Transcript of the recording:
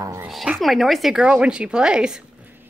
She's my noisy girl when she plays.